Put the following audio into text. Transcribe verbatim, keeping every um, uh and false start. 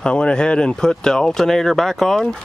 I went ahead and put the alternator back on.